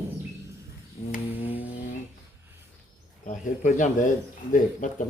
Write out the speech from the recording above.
ถ้าเห็นเพิ่นย่ำได้เลขมันจะ